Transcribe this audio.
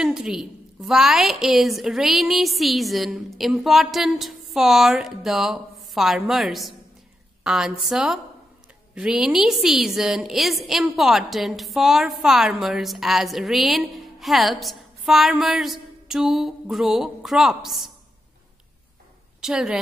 3. Why is rainy season important for the farmers? Answer. Rainy season is important for farmers as rain helps farmers to grow crops. Children,